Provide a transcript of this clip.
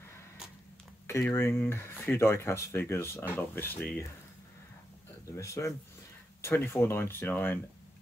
Keyring, few die-cast figures, and obviously the Mr. M. 24.99.